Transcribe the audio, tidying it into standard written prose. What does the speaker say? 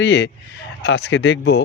আজকে দেখব।